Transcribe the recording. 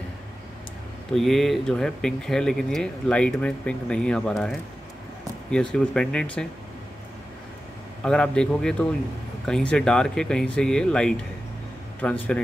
तो ये जो है पिंक है, लेकिन ये लाइट में पिंक नहीं आ पा रहा है। ये इसके कुछ पेंडेंट्स हैं। अगर आप देखोगे तो कहीं से डार्क है, कहीं से ये लाइट है, ट्रांसपेरेंट।